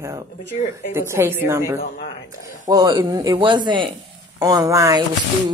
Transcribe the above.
Help. But you're able to the case do everything number. Online, though. Well, it wasn't online. It was through.